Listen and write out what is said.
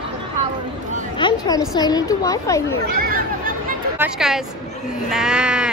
I'm trying to sign into Wi-Fi here. Watch, guys. Nice.